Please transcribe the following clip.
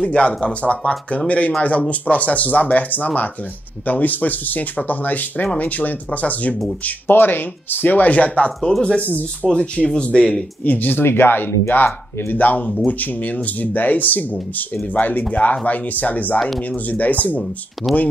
ligado, estava, sei lá, com a câmera e mais alguns processos abertos na máquina. Então isso foi suficiente para tornar extremamente lento o processo de boot. Porém, se eu ejetar todos esses dispositivos dele e desligar e ligar, ele dá um boot em menos de 10 segundos. Ele vai ligar, vai inicializar em menos de 10 segundos. No